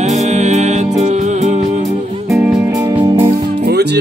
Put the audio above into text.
Faut dire.